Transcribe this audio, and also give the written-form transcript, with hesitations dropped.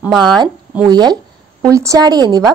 മാൻ, മുയൽ, പുൽച്ചാടി എന്നിവ